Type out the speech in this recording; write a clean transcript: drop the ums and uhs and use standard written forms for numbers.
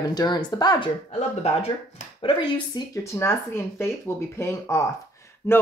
Endurance, the badger. I love the badger. Whatever you seek, your tenacity and faith will be paying off. No.